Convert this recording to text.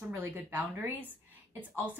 Some really good boundaries. It's also